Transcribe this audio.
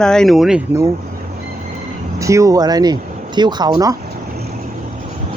อะไรหนูนี่ หนู ทิวอะไรนี่ ทิวเขาเนาะ